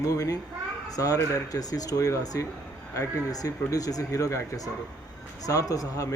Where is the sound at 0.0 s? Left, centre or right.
Left.